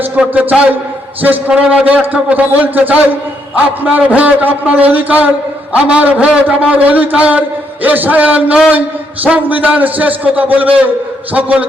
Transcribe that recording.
করতে চাই। শেষ করার আগে একটা কথা বলতে চাই, আপনার ভোট আপনার অধিকার, আমার ভোট আমার অধিকার। এসআইআর নয়, সংবিধান শেষ কথা বলবে সকল।